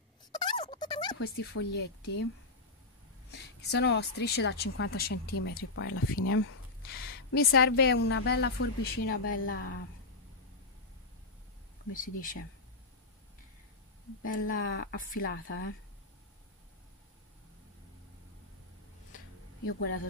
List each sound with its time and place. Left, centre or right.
0.3 s a sound: centre
1.5 s speech: left
3.3 s speech: left
5.9 s speech: left
9.2 s speech: left
11.9 s speech: left
14.4 s speech: left
19.1 s a sound: left